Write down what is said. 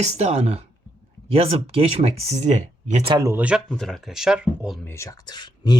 Destanı yazıp geçmek size yeterli olacak mıdır arkadaşlar? Olmayacaktır. Niye?